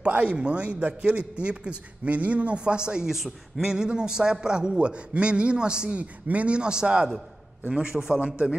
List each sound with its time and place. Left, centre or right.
0.0 s a man's voice: right; by 8.2 s centre